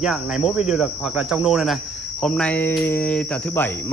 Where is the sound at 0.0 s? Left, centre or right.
Centre.